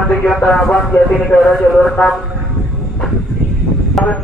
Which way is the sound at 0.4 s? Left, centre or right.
Left.